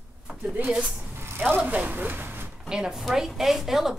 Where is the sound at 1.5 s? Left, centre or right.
Centre.